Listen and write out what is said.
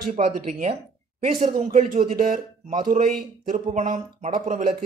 பார்த்துட்டு இருக்கீங்க. பேசுறது உங்கள் ஜோதிடர், மதுரை திருப்புவனம் மடப்புரம் விளக்கு.